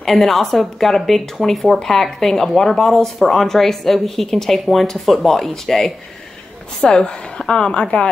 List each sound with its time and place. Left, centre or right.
0.0 s a woman's voice: centre